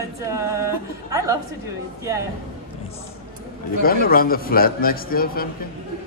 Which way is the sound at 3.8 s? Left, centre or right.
Left.